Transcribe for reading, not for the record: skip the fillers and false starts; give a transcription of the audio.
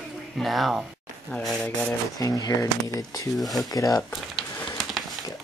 now. Alright, I got everything here needed to hook it up. Got